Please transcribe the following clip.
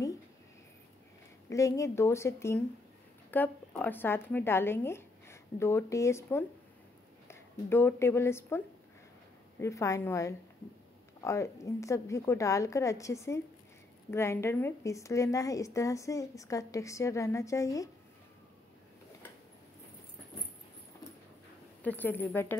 लेंगे 2 से 3 कप और साथ में डालेंगे 2 table spoon refine oil और इन सभी को डालकर अच्छे से ग्राइंडर में पीस लेना है। इस तरह से इसका टेक्सचर रहना चाहिए। तो चलिए बैटर।